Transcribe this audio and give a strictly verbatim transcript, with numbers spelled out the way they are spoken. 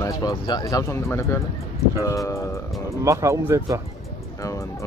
Nein, Spaß. Ich, ich habe schon meine Perle. Äh, Macher, Umsetzer. Ja, Mann.